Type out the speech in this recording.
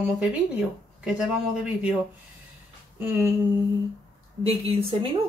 De vídeo, que llevamos de vídeo de 15 minutos.